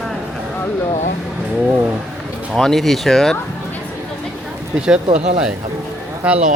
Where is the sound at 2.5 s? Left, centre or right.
Centre.